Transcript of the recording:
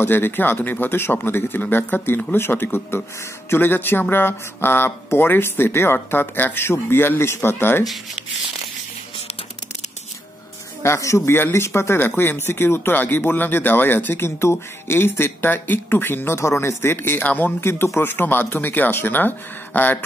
বজায় রেখে আধুনিক ভারতের স্বপ্ন দেখেছিলেন। ব্যাখ্যা 3 হলো সঠিক উত্তর। চলে যাচ্ছি আমরা পরের সেটে, অর্থাৎ 142 পাতায়। 142 পাতায় দেখো এমসিকিউর উত্তর আগেই বললাম যে দেওয়াই আছে, কিন্তু এই সেটটা একটু ভিন্ন ধরনের সেট। এমন কিন্তু প্রশ্ন মাধ্যমিকে আসে না।